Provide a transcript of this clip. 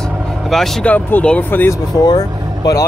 I've actually gotten pulled over for these before, but